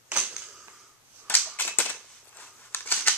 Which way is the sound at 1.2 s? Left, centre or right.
Left.